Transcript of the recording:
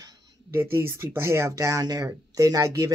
that these people have down there. They're not giving.